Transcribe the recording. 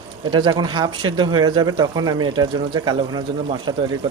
এটা যখন হাফ সেদ্ধ হয়ে যাবে তখন আমি এটার জন্য যে কালো ভুনার জন্য মশলা তৈরি।